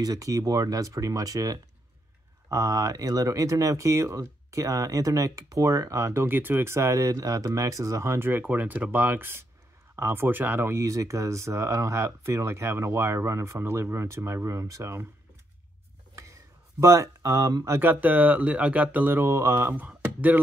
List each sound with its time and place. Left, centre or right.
0.0 s speech: right
16.8 s speech: right
17.6 s speech: right
19.9 s a sound: centre